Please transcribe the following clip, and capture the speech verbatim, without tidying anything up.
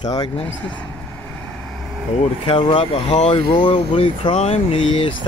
Diagnosis. All to cover up a high royal blue crime, New Year's.